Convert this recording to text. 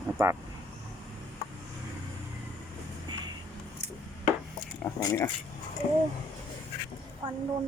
ตัด อ่ะฝั่งนี้อ่ะ โอ้ ควันโดน